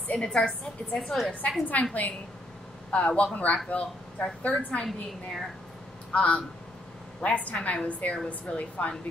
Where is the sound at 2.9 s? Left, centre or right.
Left.